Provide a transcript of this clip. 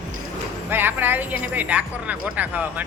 ભાઈ, આપણે આવી ગયા છે ભાઈ ડાકોરના ગોટા ખાવા માટે.